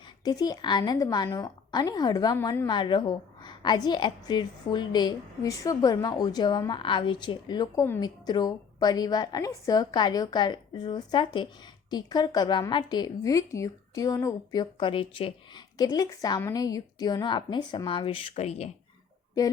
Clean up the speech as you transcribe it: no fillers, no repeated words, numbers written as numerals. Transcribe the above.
તેથી આનંદ માણો અને હળવા મનમાં રહો. આજે April fool day વિશ્વભરમાં ઉજવવામાં આવે છે. લોકો મિત્રો, પરિવાર અને સહકાર્યકરો સાથે ટીખળ કરવા માટે વિવિધ યુક્તિઓનો ઉપયોગ કરે છે. કેટલીક સામાન્ય યુક્તિઓનો આપણે સમાવેશ કરીએ. પહેલું.